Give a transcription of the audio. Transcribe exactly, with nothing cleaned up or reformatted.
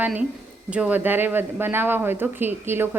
જો વધારે બનાવવા હોય તો કિલો.